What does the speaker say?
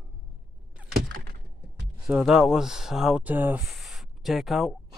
So that was how to take out.